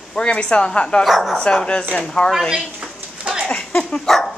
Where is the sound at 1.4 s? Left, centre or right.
Centre.